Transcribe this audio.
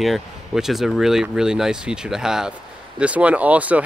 Here, which is a really, really nice feature to have. This one also